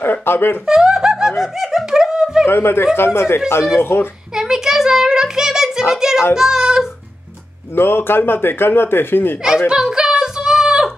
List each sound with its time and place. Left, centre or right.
0.0 s speech: left
0.7 s music: centre
1.4 s giggle: centre
2.4 s speech: left
4.4 s a sound: centre
6.3 s a child's voice: centre
7.7 s speech: left
9.7 s a sound: centre